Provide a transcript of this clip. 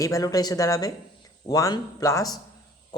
এই ভ্যালুটা এসে দাঁড়াবে ওয়ান প্লাস।